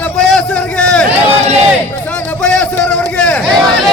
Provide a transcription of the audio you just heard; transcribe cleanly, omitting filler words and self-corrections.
ಅಭಯ ಸರ್ಗೆ, ಪ್ರಸಾದ್ ಅಭಯ ಸರ್ ಅವರಿಗೆ.